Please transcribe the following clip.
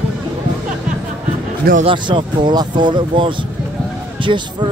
No, that's not Paul. I thought it was. Just for